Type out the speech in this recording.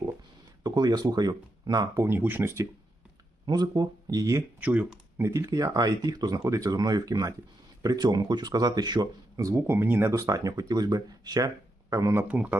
То коли я слухаю на повній гучності музику, її чую не тільки я, а й ті, хто знаходиться зі мною в кімнаті. При цьому хочу сказати, що звуку мені недостатньо. Хотілося б ще, певно, на пункта.